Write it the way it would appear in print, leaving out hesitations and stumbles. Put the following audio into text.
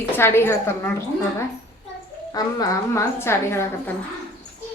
ಈಗ ಚಾಡಿ ಹೇಳ್ತಾರ ನೋಡ್ರಿ, ಹೌದಾ? ಅಮ್ಮ ಅಮ್ಮ ಚಾಡಿ ಹೇಳಕತ್ತಾನ.